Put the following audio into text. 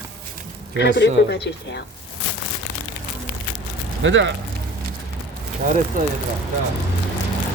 카드를 좋았어. 뽑아주세요. 가자. 잘했어, 얘들아. 자.